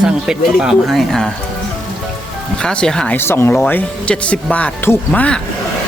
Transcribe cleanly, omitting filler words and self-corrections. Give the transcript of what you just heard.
สั่งเป็ดเปล่าๆมาให้ค่าเสียหาย 270 บาทถูกมาก